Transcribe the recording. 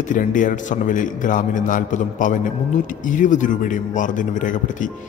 22 carrot സ്വർണ്ണവിലയിൽ ഗ്രാമിന് 40ഉം പവന് 320 രൂപയുടെയും വർധനവ് രേഖപ്പെടുത്തി.